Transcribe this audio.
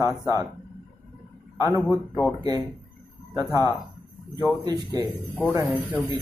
साथ साथ अनुभूत टोटके तथा ज्योतिष के गूढ़ रहस्यों की।